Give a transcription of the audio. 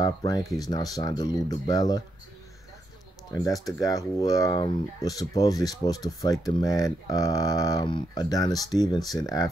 Top Rank. He's now signed to Lou DiBella. And that's the guy who was supposedly supposed to fight the man, Adonis Stevenson,